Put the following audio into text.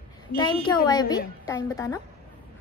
Time क्या हुआ है अभी? टाइम बताना।